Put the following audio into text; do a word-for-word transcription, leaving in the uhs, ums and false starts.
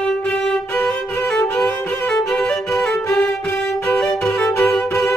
(no speech)